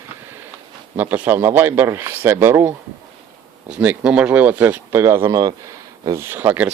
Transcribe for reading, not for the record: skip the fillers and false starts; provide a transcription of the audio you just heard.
Написав на Viber, все беру, зник. Ну, можливо, це пов'язано з хакерським.